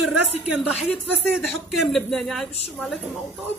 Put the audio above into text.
الراسي كان ضحية فساد حكام لبنان. يا عيب الشوم عليكم.